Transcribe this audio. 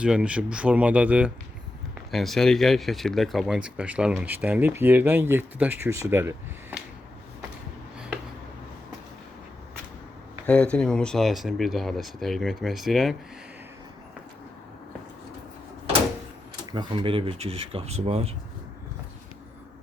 Görünüşü bu formadadır. Yəni səliqəli şəkildə kabançıq daşlarla işlənilib. Yerdən 7 daş kürsüdədir. Həyətin ümumi sahəsini bir daha da sizə təqdim etmək istəyirəm. Baxın, belə bir giriş qapısı var.